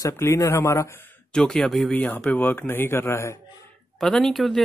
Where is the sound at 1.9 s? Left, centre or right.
Centre; by 3.3 s left.